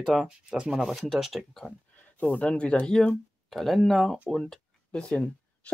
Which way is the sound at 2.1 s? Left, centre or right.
Left.